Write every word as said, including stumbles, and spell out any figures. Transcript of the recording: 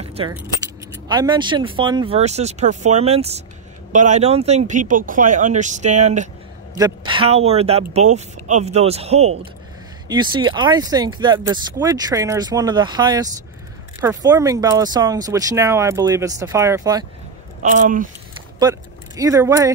I mentioned fun versus performance, but I don't think people quite understand the power that both of those hold. You see, I think that the Squidtrainer is one of the highest performing balisongs, which now I believe it's the Firefly. Um, but either way,